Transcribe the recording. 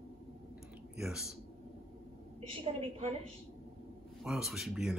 Yes. Is she going to be punished? Why else would she be in